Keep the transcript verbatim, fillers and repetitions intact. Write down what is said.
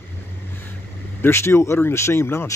They're still uttering the same nonsense.